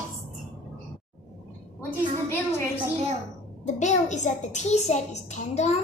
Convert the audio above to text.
What is the bill, Rosie? The bill is that the tea set is $10.